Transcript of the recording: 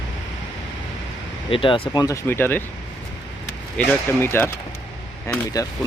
এটা আছে 50 মিটারের, এটাও একটা metre, hand metre.